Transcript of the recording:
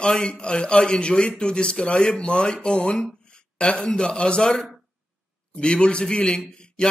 I enjoy to describe my own and other people's feeling.